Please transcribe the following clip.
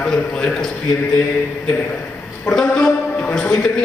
Del poder constituyente democrático. Por tanto, y con esto voy terminando,